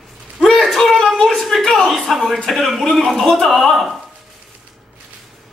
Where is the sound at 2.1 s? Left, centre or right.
Centre.